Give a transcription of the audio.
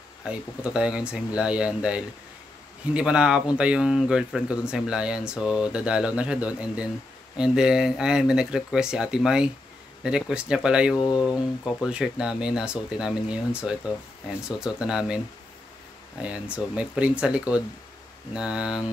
Ay pupunta tayo ngayon sa Himlayan dahil hindi pa nakakapunta yung girlfriend ko dun sa Himlayan. So dadalaw na siya doon and then ayan, may nag-request si Ate Mai. Ni-request niya pala yung couple shirt namin na suotin namin ngayon. So ito, ayan, suot-suot na namin. Ayan, so may print sa likod ng